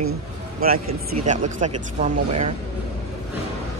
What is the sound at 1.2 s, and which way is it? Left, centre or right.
Speech, right.